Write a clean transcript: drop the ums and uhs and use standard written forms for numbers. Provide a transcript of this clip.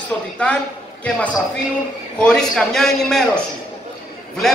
Στο Τιτάν και μας αφήνουν χωρίς καμιά ενημέρωση.